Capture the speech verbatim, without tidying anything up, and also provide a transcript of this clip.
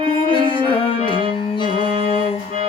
കുളിരണിഞ്ഞു.